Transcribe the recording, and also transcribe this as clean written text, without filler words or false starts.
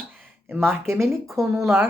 Mahkemelik konular.